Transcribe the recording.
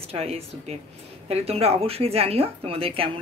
হয় এই স্যুপের। তাহলে তোমরা অবশ্যই জানিও তোমাদের কেমন।